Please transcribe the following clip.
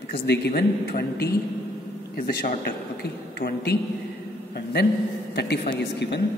Because they given 20 is the shorter, okay, 20 and then 35 is given.